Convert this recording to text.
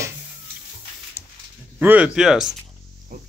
Ły, pies.